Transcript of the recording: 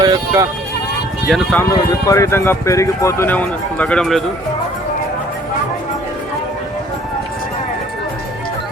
యొక్క జనసాంద్రత విపరీతంగా పెరిగిపోతూనే ఉంది, తగ్గడం లేదు.